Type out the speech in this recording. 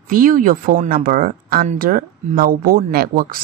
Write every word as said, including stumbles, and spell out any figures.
View your phone number under Mobile Network.